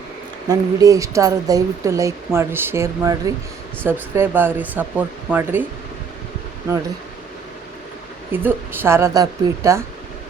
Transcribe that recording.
ನನ್ನ ವಿಡಿಯೋ ಇಷ್ಟ ಆದರೆ ದಯವಿಟ್ಟು ಲೈಕ್ ಮಾಡಿರಿ, ಶೇರ್ ಮಾಡಿರಿ, ಸಬ್ಸ್ಕ್ರೈಬ್ ಆಗಿರಿ, ಸಪೋರ್ಟ್ ಮಾಡಿರಿ. ನೋಡಿರಿ, ಇದು ಶಾರದಾ ಪೀಠ.